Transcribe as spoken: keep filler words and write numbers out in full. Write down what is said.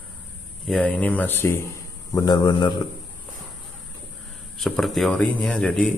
Ya, ini masih benar-benar seperti orinya, jadi.